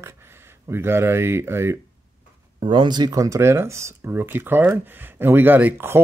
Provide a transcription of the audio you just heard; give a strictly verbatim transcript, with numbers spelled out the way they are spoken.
We got a, a Roansy Contreras rookie card, and we got a Cole.